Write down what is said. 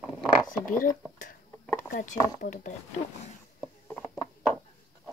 събират, така че е по-добре тук.